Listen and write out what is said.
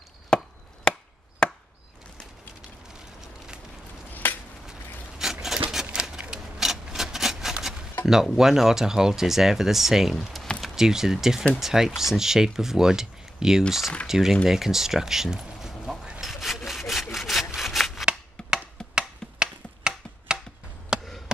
Not one otter holt is ever the same, due to the different types and shape of wood used during their construction.